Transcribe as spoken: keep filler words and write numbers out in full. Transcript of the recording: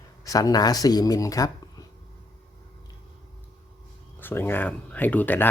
สันหนา สี่ มิลครับ สวยงามให้ดูแต่ด้าน